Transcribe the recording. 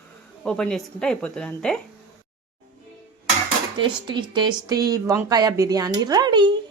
Open చేసుకుంటే అయిపోతుంది అంతే. టేస్టీ టేస్టీ వంకాయ బిర్యానీ రెడీ.